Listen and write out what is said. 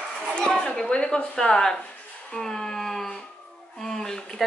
Lo que puede costar quitar.